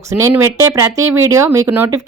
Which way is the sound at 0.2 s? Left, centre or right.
Centre.